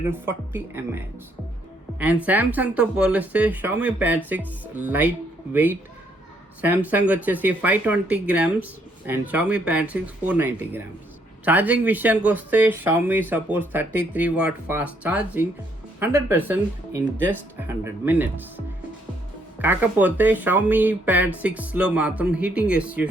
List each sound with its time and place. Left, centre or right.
0.1 s speech: centre
2.2 s speech: centre
6.6 s speech: centre